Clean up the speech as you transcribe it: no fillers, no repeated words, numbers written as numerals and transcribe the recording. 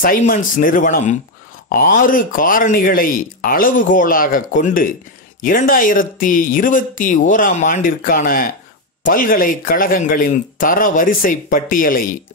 Symons நிறுவனம் 6 காரணிகளை அளவுகோலாக கொண்டு 2021ஆம் ஆண்டிற்கான பல்கலைக்கழகங்களின் தரவரிசை பட்டியலை